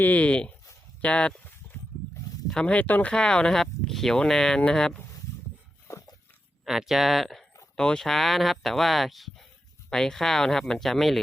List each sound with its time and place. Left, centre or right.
0.0 s speech: centre
2.5 s speech: centre
5.9 s dog: left
6.7 s speech: centre